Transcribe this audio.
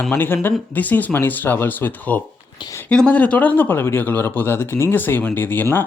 Manikandan, this is Mani's travels with hope. இது மாதிரி தொடர்ந்து பல வீடியோக்கள் வரப்போகுது. அதுக்கு நீங்கள் செய்ய வேண்டியது எல்லாம்,